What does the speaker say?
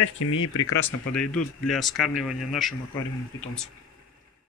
Мягкими и прекрасно подойдут для скармливания нашим аквариумным питомцам.